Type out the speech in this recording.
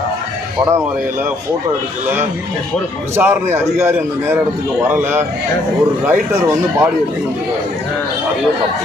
படம் வரையலை, ஃபோட்டோ எடுக்கலை, விசாரணை அதிகாரி அந்த நேர இடத்துக்கு வரலை, ஒரு ரைட்டர் வந்து பாடி எடுத்து வந்திருக்காரு. அதுவே தப்பு.